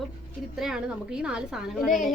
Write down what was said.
ഇത് ഇത്രയാണ് നമുക്ക് ഈ 4 സാധനങ്ങളാണ്.